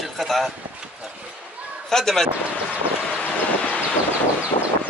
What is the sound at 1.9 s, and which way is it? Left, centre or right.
Speech, centre.